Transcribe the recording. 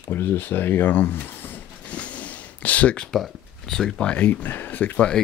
What does it say? 6 by 6 by 8, 6 by 8.